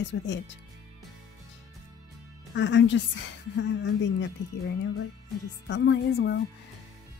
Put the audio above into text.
With it. I'm being nitpicky right now, but I just thought might as well.